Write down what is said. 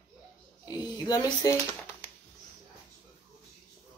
Let me see.